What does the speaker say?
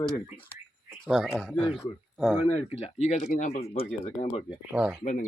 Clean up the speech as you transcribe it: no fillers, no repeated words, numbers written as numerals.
വരെ എടുക്കും. ആ ആ ഇത് എടുക്കുള്ളൂ. വേണം എടുക്കില്ല. ഈ കാലത്തൊക്കെ ഞാൻ പൊറിക്കുക, അതൊക്കെ ഞാൻ പൊറിക്കുക.